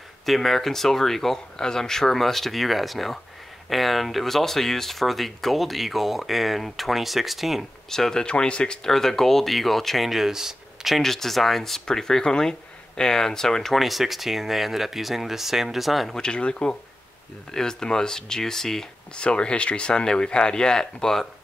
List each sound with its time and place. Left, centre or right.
0.2 s speech: centre
7.9 s speech: centre
8.3 s speech: left
8.8 s speech: centre
11.0 s speech: centre
16.1 s speech: centre
19.1 s speech: left